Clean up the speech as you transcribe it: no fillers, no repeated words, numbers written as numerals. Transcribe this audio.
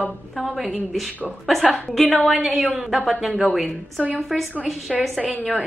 Tama ba yung English ko? Basta, ginawa niya yung dapat niyang gawin. So, yung first kong i-share sa inyo.